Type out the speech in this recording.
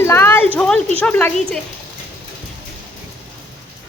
লাল ঝোল কি সব লাগিয়েছে।